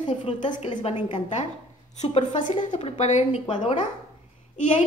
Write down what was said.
De frutas que les van a encantar, súper fáciles de preparar en licuadora. Y ahí